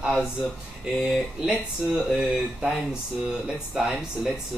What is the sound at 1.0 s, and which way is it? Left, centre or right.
A man's voice, centre.